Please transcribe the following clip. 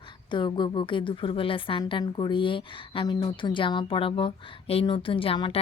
তো গপুকে দুপুরবেলা স্নান টান করিয়ে আমি নতুন জামা পরাবো। এই নতুন জামাটা।